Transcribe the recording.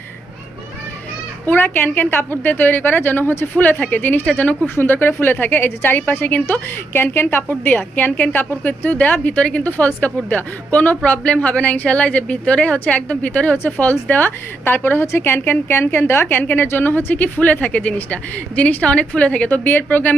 পুরা can can কাপড় দিয়ে তৈরি করা, যেন হচ্ছে ফুলে থাকে জিনিসটা, যেন খুব সুন্দর করে ফুলে থাকে। এই যে চারিপাশে কিন্তু can can কাপড় দেওয়া, can can কাপড় কিন্তু দেওয়া, ভিতরে কিন্তু ফলস কাপড় দেওয়া, কোনো প্রবলেম হবে না ইনশাল্লাহ। এই যে ভিতরে হচ্ছে একদম ভিতরে হচ্ছে ফলস দেওয়া, তারপরে হচ্ছে can can can can দেওয়া। ক্যান ক্যানের জন্য হচ্ছে কি ফুলে থাকে জিনিসটা, জিনিসটা অনেক ফুলে থাকে। তো বিয়ের প্রোগ্রাম।